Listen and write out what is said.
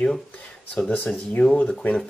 So this is you, the Queen of